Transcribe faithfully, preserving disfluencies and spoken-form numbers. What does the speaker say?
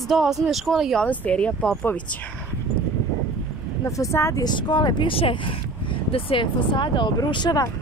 Do osnovne škole Jovan Sterija Popović. Na fasadi škole piše da se fasada obrušava.